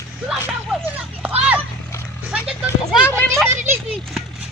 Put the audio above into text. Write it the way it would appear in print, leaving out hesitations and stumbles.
পঞ্চায়েত করে।